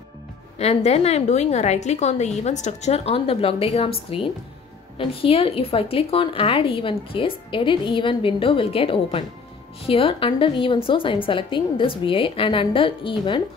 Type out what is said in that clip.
And then I am doing a right click on the event structure on the block diagram screen. And here if I click on add event case, edit event window will get open. Here under event source I am selecting this VI, and under event